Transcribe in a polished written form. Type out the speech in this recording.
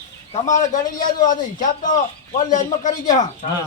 તમારે ગણી લેજો, આજે હિસાબ તો ઓનલાઈનમાં કરી દે. હા.